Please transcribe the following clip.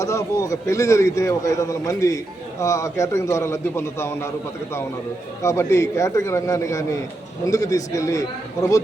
దాదాపు ఒక పెళ్లి జరిగితే ఒక 500 మంది ఆ క్యాటరింగ్ ద్వారా లబ్ధి పొందుతూ ఉన్నారు, బతుకుతూ ఉన్నారు. కాబట్టి క్యాటరింగ్ రంగాన్ని కానీ ముందుకు తీసుకెళ్ళి ప్రభుత్వం.